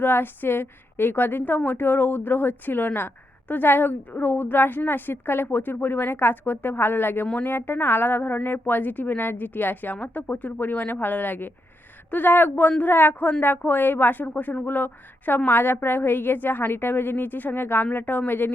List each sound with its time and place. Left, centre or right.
0.0 s a woman's voice: left